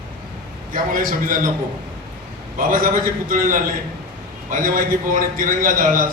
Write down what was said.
त्यामुळे संविधानाला खूप बाबासाहेबांचे पुतळे जाळले, माझ्या माहितीप्रमाणे तिरंगा जाळला.